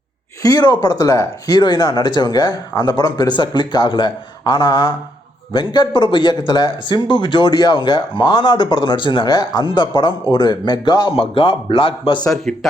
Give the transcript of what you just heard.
Hero படத்தில் ஹீரோயினாக நடித்தவங்க. அந்த படம் பெருசாக கிளிக் ஆகலை. ஆனால் வெங்கட் பிரபு இயக்கத்தில் சிம்புக்கு ஜோடியாக அவங்க மாநாடு படத்தில் நடிச்சிருந்தாங்க. அந்த படம் ஒரு மெகா மகா பிளாக் பஸ்டர் ஹிட்.